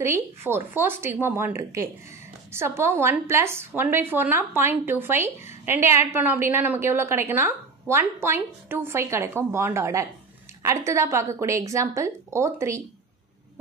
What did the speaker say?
3, 4, 4 stigma bond இருக்குது. So அப்போது 1 + 1/4னா 0.25, ரெண்டையும் ஆட் பண்ணோம் அப்படின்னா நமக்கு எவ்வளோ கிடைக்குன்னா 1.25 கிடைக்கும் பாண்ட் ஆர்டர். அடுத்ததாக பார்க்கக்கூடிய எக்ஸாம்பிள் O3.